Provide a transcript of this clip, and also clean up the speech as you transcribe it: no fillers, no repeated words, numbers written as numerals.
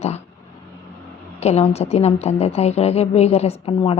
ಕೆಲವೊಂದು ಸತಿ ನಮ್ಮ ತಂದೆ ತಾಯಿಗಳಿಗೆ ಬೇಗ ರೆಸ್ಪಾಂಡ್.